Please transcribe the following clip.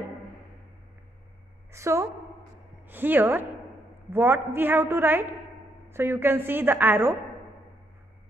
So here what we have to write? So you can see the arrow.